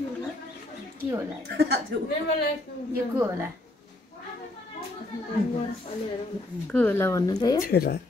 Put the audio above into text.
के होला यो? को होला? को होला भन्नु त यो? छोरा।